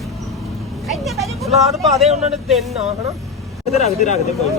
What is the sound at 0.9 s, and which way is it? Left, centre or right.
Vehicle, centre.